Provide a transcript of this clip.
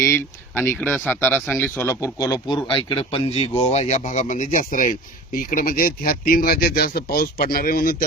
येईल आणि इकडं सातारा, सांगली, सोलापूर, कोल्हापूर, इकडं पणजी, गोवा या भागामध्ये जास्त राहील. इकडे म्हणजे ह्या तीन राज्यात जास्त पाऊस पडणार आहे म्हणून त्या.